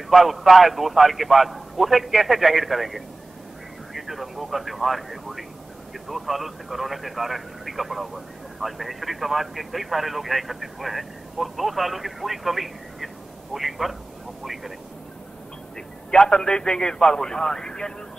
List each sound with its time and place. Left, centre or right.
0.1 s speech: centre
16.1 s speech: centre